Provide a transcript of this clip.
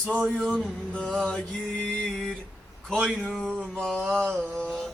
Soyun da gir koynuma.